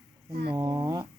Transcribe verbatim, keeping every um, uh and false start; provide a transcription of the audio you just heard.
คุณหมอ